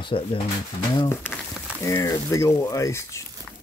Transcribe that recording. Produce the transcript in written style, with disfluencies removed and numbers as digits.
Set down there for now. Here, big old ice.